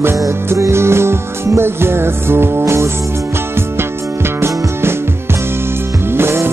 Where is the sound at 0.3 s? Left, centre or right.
Right.